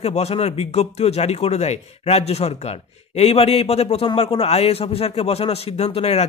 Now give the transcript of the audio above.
বসানোর বিজ্ঞপ্তিও জারি করে দেয় রাজ্য সরকার। এইবারই এই পদে প্রথমবার কোনো আইএএস অফিসারকে বসানোর সিদ্ধান্ত নেয়।